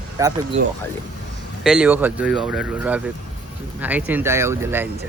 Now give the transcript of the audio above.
Traffic જુઓ ખાલી, પહેલી વખત જોયું આપણે એટલું ટ્રાફિક. અહીંથી ત્યાં સુધી લાઈન છે.